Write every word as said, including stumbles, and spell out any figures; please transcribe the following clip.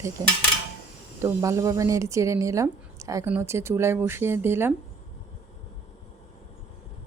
থেকে। তো ভালোভাবে নেড়ে চেড়ে নিলাম। এখন হচ্ছে চুলায় বসিয়ে দিলাম।